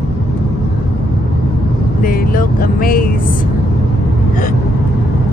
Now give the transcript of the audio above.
They look amazed.